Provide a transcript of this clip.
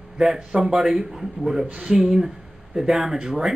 That somebody would have seen the damage right.